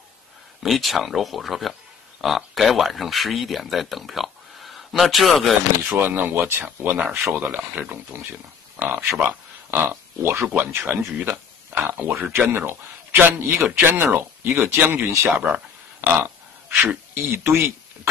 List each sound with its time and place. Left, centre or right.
0.6 s speech: centre
5.9 s speech: right
9.7 s pig: right
10.4 s speech: right
15.2 s speech: right